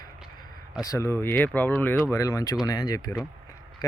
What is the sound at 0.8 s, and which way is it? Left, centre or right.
Speech, left.